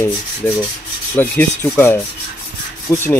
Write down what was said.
देखो पूरा घिस चुका है, कुछ नहीं।